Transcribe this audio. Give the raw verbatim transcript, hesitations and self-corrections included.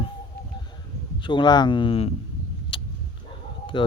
ช่วงล่าง